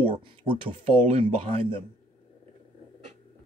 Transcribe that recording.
Were to fall in behind them.